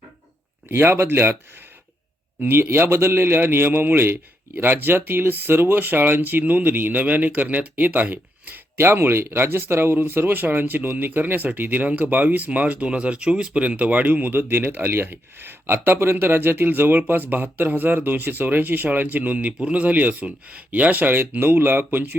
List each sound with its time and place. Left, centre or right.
0.7 s speech: right
2.4 s a man's voice: right